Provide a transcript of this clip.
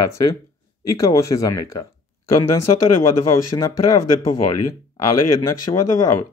Pracy i koło się zamyka. Kondensatory ładowały się naprawdę powoli, ale jednak się ładowały.